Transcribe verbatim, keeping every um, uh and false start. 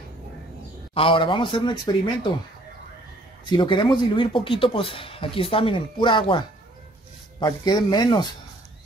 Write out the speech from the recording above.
Ahora vamos a hacer un experimento. Si lo queremos diluir poquito, pues aquí está, miren, pura agua, para que quede menos.